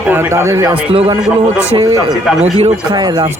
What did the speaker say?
তাদের স্লোগানগুলো হচ্ছে নদী রক্ষায় রাষ্ট্র।